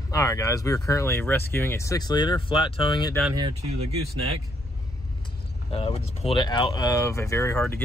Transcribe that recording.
All right, guys, we are currently rescuing a 6-liter, flat towing it down here to the gooseneck. We just pulled it out of a very hard to get.